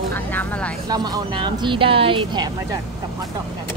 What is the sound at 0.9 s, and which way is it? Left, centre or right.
A woman's voice, centre.